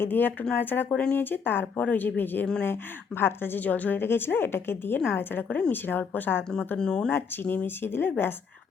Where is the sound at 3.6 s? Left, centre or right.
Left.